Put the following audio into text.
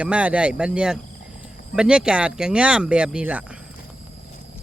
ก็มาได้บรรยากาศก็งามแบบนี้ล่ะ